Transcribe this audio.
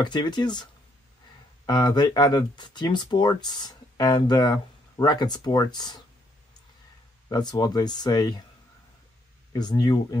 Activities. They added team sports and racket sports. That's what they say is new.